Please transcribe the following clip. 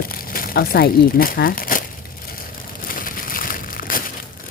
เอาใส่อีกนะคะ